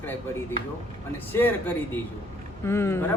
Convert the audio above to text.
Subscribe કરી દેજો અને શેર કરી દેજો. બરાબર.